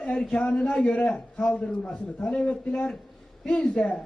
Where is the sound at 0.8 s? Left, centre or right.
Left.